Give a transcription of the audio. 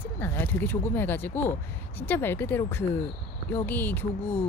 않아요. 되게 조금 해가지고 진짜 말 그대로 그 여기 교구.